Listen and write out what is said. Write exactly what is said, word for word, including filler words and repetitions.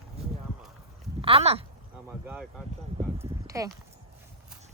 આમાં? આમાં ગાય કાઢતા ને કાઢ. ઠીક.